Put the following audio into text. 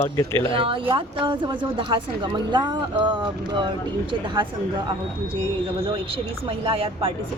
भाग घेतलेला आहे? यात जवळजवळ 10 संघ, महिला टीमचे 10 संघ आहोत, म्हणजे जवळजवळ 120 महिला यात पार्टिसिपेट.